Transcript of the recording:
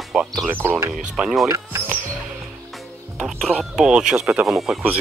4 dei coloni spagnoli. Purtroppo ci aspettavamo qualcosina.